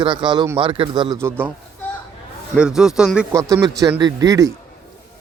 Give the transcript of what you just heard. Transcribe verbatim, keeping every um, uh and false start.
రకాలు మార్కెట్ ధరలు చూద్దాం. మీరు చూస్తుంది కొత్త మిర్చి అండి, డీడీ.